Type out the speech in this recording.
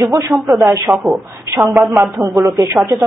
যুব সম্প্রদায় সহ সংবাদ মাধ্যমগুলোকে সচেতন।